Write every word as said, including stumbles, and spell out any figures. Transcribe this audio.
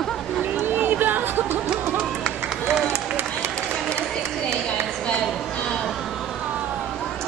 Nita. I don't think I'm gonna sing today, guys, but um,